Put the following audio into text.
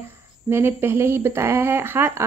मैंने पहले ही बताया है, हर।